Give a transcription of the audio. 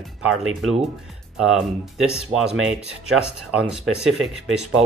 Partly blue. This was made just on specific bespoke.